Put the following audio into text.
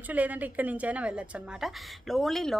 లేదంటే ఇక్కడ నుంచి అయినా వెళ్ళొచ్చు అనమాట. ఓన్లీ.